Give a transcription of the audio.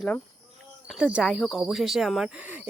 তো যাই হোক, অবশেষে আমার।